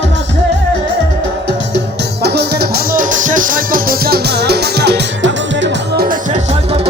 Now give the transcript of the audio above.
আসে। পাগলদের ভালোবেসে সয় কত জ্বালা, পাগলদের ভালোবেসে সয় কত।